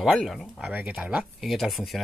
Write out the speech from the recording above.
Probarlo, ¿no? A ver qué tal va y qué tal funciona.